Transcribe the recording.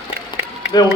네.